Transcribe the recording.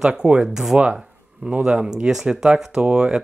Такое 2. Ну да, если так, то это